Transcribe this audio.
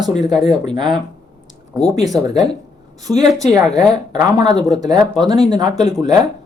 சொல்லியிருக்காரு அப்படின்னா, ஓபிஎஸ் அவர்கள் சுயேட்சையாக ராமநாதபுரத்தில் 15 நாட்களுக்குள்ள